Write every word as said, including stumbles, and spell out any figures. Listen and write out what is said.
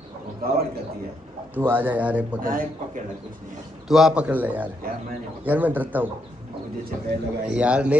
वो कावड़ करती है। तू आ जा यार, एक पकड़। ना एक पकड़ ले, कुछ नहीं है। तू आ पकड़ ले यार। यार मैं नहीं। यार मैं डरता हूँ। मुझे चपेट लगाई। यार नहीं।